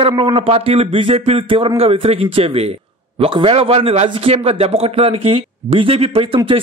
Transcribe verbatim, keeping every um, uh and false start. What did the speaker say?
అధికారంలో ఉన్న పార్టీలు బీజేపీని తీవ్రంగా వ్యతిరేకించేవే. ఒకవేళ వారిని రాజకీయంగా దెబ్బకొట్టడానికి బీజేపీ ప్రయత్నం చేసి.